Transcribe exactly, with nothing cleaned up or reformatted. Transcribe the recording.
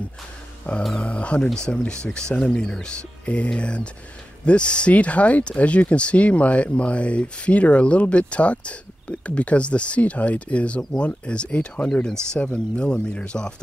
Uh, one hundred seventy-six centimeters. And this seat height, as you can see, my, my feet are a little bit tucked because the seat height is one is eight hundred seven millimeters off.